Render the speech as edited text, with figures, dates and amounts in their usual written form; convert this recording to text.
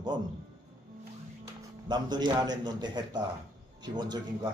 건 남들이 안 했는데 했다. 기본적인 거.